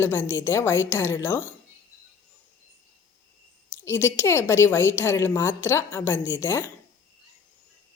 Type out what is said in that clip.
ಬಂದಿದೆ, ವೈಟ್ ಹರಳು. ಇದಕ್ಕೆ ಬರೀ ವೈಟ್ ಹರಳು ಮಾತ್ರ ಬಂದಿದೆ.